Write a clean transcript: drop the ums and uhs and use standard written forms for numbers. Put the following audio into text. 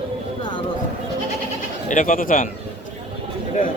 এটা কত চান?